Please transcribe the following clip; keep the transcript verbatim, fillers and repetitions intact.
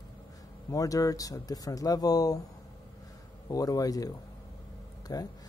More dirt, a different level. But what do I do? Okay.